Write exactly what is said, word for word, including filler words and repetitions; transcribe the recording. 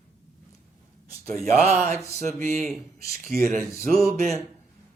Стоять собі, шкірять зуби.